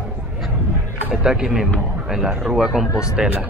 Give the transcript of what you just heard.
Está aquí mismo, en la Rúa Compostela.